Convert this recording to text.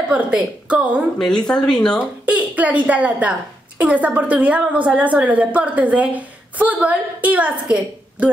Deporte con Melissa Albino y Clarita Lata. En esta oportunidad vamos a hablar sobre los deportes de fútbol y básquet.